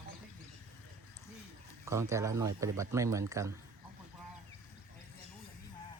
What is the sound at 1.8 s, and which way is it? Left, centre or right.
Speech, centre.